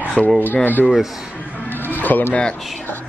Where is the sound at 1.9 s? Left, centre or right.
Left.